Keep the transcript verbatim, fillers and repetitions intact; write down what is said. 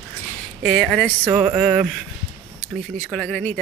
E adesso eh, mi finisco la granita.